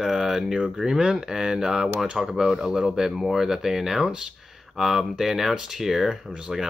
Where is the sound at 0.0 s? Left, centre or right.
Centre.